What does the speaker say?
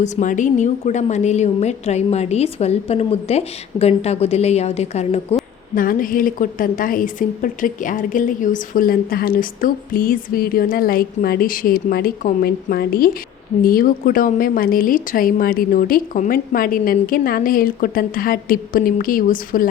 Use ಮಾಡಿ. ನೀವು ಕೂಡ ಮನೇಲಿ ಒಮ್ಮೆ ಟ್ರೈ ಮಾಡಿ, ಸ್ವಲ್ಪನೂ ಮುದ್ದೆ ಗಂಟಾಗೋದಿಲ್ಲ ಯಾವುದೇ ಕಾರಣಕ್ಕೂ. ನಾನು ಹೇಳಿಕೊಟ್ಟಂತಹ ಈ ಸಿಂಪಲ್ ಟ್ರಿಕ್ ಯಾರಿಗೆಲ್ಲ ಯೂಸ್ಫುಲ್ ಅಂತ ಅನ್ನಿಸ್ತು, ಪ್ಲೀಸ್ ವಿಡಿಯೋನ ಲೈಕ್ ಮಾಡಿ, ಶೇರ್ ಮಾಡಿ, ಕಾಮೆಂಟ್ ಮಾಡಿ. ನೀವು ಕೂಡ ಒಮ್ಮೆ ಮನೇಲಿ ಟ್ರೈ ಮಾಡಿ ನೋಡಿ, ಕಾಮೆಂಟ್ ಮಾಡಿ ನನಗೆ. ನಾನು ಹೇಳಿಕೊಟ್ಟಂತಹ ಟಿಪ್ ನಿಮಗೆ ಯೂಸ್ಫುಲ್.